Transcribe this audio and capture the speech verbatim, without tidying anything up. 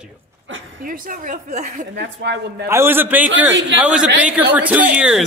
You. You're so real for that. And that's why we'll never. I was a baker. I was a baker for two years.